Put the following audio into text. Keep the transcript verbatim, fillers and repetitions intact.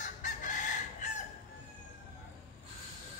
(no speech)